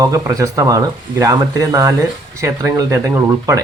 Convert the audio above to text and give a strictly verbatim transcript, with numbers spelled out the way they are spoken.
ലോക പ്രശസ്തമാണ്. ഗ്രാമത്തിലെ നാല് ക്ഷേത്രങ്ങൾ രഥങ്ങൾ ഉൾപ്പെടെ.